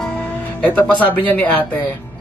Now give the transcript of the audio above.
Ito pa sabi niya ni ate.